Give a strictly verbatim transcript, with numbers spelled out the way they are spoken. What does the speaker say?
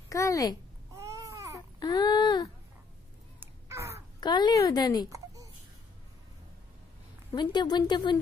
काले आ काले हो धनी। बुन्ते बुन्ते बुन्ते।